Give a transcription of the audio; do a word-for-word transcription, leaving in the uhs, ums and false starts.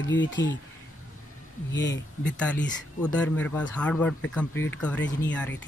लगी हुई थी ये बैतालीस, उधर मेरे पास हार्डवर्ड पे कंप्लीट कवरेज नहीं आ रही थी।